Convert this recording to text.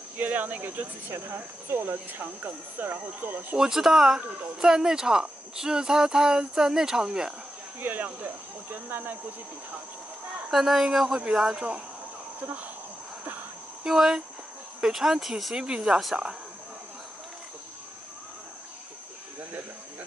月亮那个就之前他做了肠梗塞，然后做了手术。我知道啊，在内场，就是他在内场里面。月亮对，我觉得奈奈估计比他重。奈奈应该会比他重。真的好大。因为北川体型比较小啊。